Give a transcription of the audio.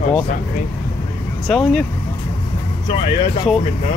What? I'm telling you. Sorry, I heard that from in there.